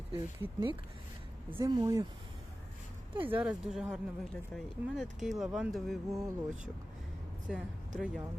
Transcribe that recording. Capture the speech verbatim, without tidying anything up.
Квітник зимою. Та й зараз дуже гарно виглядає. І в мене такий лавандовий вуголочок. Це троянда.